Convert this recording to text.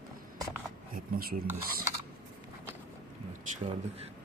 Yapmak zorundayız. Evet, çıkardık.